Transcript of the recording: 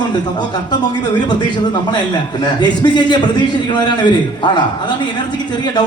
സംഭവം കട്ടം പൊങ്ങിയപ്പോ ഇവര് പ്രതീക്ഷിച്ചത് നമ്മളെയല്ല, പിന്നെ? രശ്മി ചേച്ചിയെ പ്രതീക്ഷിച്ചിരിക്കുന്നവരാണ് ഇവര്. ആണോ? അതാണ് എനർജിക്ക് ചെറിയ.